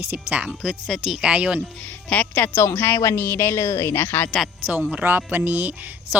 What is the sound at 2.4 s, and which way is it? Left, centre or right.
Speech, left.